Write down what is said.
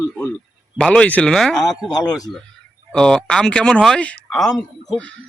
হলুদ। ভালো হয়েছিল না? হ্যাঁ, খুব ভালো হয়েছিল। ও, আম কেমন হয়? আম খুব।